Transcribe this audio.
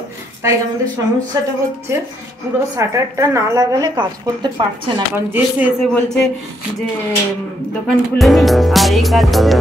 তাই আমাদের সমস্যাটা হচ্ছে পুরো শাটারটা না লাগালে কাজ করতে পারছে না, কারণ যে সে এসে বলছে যে দোকান খুলে নি আর এই কাজ হবে।